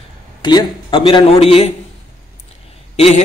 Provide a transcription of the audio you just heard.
Clear. अब मेरा node ये ए है।